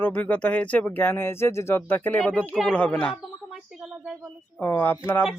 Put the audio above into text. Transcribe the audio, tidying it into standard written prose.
অভিজ্ঞতা হয়েছে এবং জ্ঞান হয়েছে যে জর্দা খেলে ইবাদত কবুল হবে না। ও আপনার।